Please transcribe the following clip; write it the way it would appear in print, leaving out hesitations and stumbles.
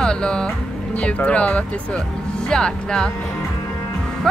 Öl och njuter av att det är så jäkla.